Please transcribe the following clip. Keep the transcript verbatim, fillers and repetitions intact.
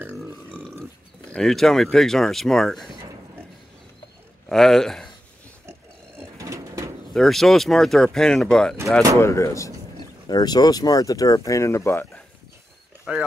And you tell me pigs aren't smart. Uh, they're so smart they're a pain in the butt. That's what it is. They're so smart that they're a pain in the butt.